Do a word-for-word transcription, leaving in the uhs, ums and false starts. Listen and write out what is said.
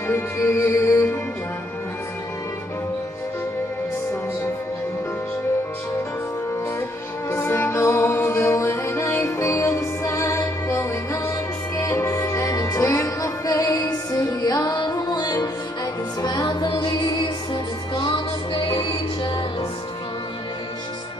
With you to lie inside of me. 'Cause I know that when I feel the sun glowing on my skin and I turn my face to the autumn wind, I can smell the leaves and it's gonna be just fine.